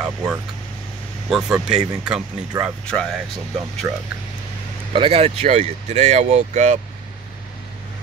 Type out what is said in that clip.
Work. Work for a paving company, drive a triaxle dump truck. But I got to show you. Today I woke up.